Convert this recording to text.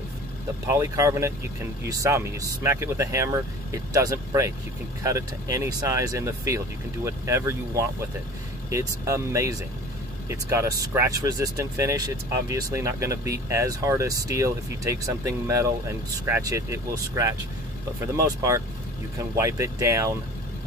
The polycarbonate, you saw me, you smack it with a hammer, it doesn't break. You can cut it to any size in the field. You can do whatever you want with it. It's amazing. It's got a scratch-resistant finish. It's obviously not going to be as hard as steel. If you take something metal and scratch it, it will scratch. But for the most part, you can wipe it down.